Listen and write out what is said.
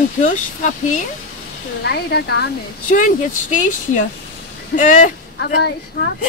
Kirschfrappé? Leider gar nicht. Schön, jetzt stehe ich hier. Aber ich habe.